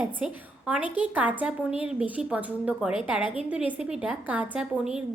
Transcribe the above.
আছে। অনেকেই কাঁচা পনির বেশি পছন্দ করে, তারা কিন্তু রেসিপিটা কাঁচা পনির।